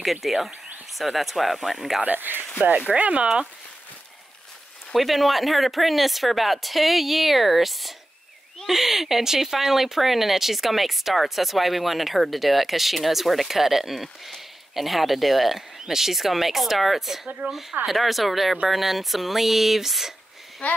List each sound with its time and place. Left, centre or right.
0.0 s speech: centre
2.0 s speech: right
2.9 s speech: right
4.9 s speech: centre
20.6 s speech: left